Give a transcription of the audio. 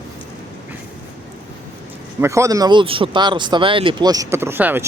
Виходимо на вулицю Шота Руставелі, площу Петрушевича.